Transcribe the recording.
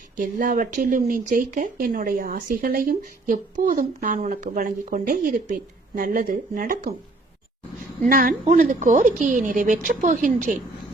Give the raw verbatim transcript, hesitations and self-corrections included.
எல்லாவற்றிலும் நீ ஜெயிக்க என்னுடைய ஆசைகளையும் எப்போதும் நான் உனக்கு வழங்கிக் கொண்டே இருப்பேன். நல்லது நடக்கும். நான் உனது கோரிக்கையை நிறைவேற்றப் போகின்றேன்.